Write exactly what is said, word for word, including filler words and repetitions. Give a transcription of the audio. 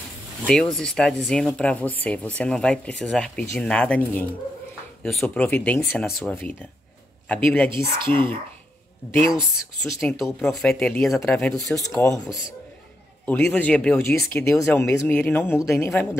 Deus está dizendo para você, você não vai precisar pedir nada a ninguém. Eu sou providência na sua vida. A Bíblia diz que Deus sustentou o profeta Elias através dos seus corvos. O livro de Hebreus diz que Deus é o mesmo e ele não muda e nem vai mudar.